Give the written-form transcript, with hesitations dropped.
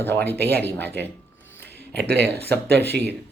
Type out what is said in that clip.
થવાની તૈયારીમાં છે. એટલે સપ્તર્ષિ.